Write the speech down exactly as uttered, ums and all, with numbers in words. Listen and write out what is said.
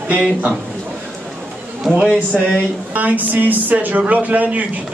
Et un. On réessaye. cinq, six, sept, je bloque la nuque.